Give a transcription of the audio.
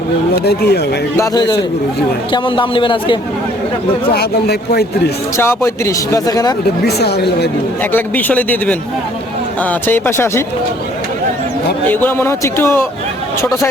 দাঁত হয়ে যাবে। কেমন দাম নেবেন আজকে? চা দাম ভাই 35। চা 35, বেচা কেনা? এটা 20 হাজার ভাই দিব। 1,20,000 হলে দিয়ে দিবেন। আচ্ছা, এই পাশে আসি। এগুলো মনে হচ্ছে একটু ছোট সাইজ।